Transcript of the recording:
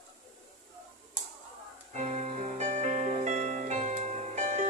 (no speech)